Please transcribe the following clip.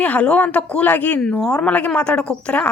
Hello ಅಂತ ಕೂಲಾಗಿ normal ಆಗಿ ಮಾತಾಡೋಕೆ ಹೋಗ್ತಾರೆ.